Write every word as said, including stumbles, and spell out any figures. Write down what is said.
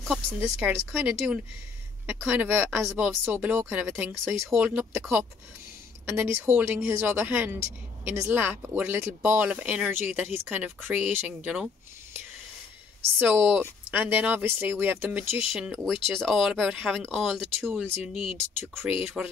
Cups in this card is kind of doing a kind of a as above so below kind of a thing. So he's holding up the cup and then he's holding his other hand in his lap with a little ball of energy that he's kind of creating, you know. So, and then obviously we have the Magician, which is all about having all the tools you need to create what